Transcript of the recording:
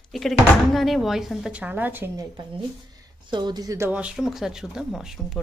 ఇక్కడికి రాగానే వాయిస్ అంతా చాలా చేంజ్ అయిపోయింది. So this is the washroom. ఒకసారి చూద్దాం వాష్రూమ్ కూడా.